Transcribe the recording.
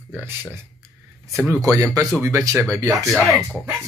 Simply because yɛmpɛ sɛ obi bɛkyerɛ baabi a yɛto yɛ aba nkɔ.